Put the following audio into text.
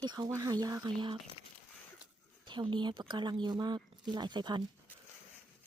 ที่เขาว่าหายากหายาก แถวนี้ปะการังเยอะมาก มีหลายสายพันธุ์